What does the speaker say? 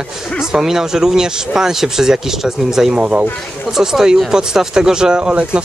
Wspominał, że również pan się przez jakiś czas nim zajmował. Co stoi u podstaw tego, że Olek no,